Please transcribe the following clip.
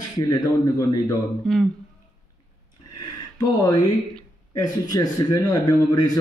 E le donne con le donne. Poi è successo che noi abbiamo preso